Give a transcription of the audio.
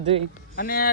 અને.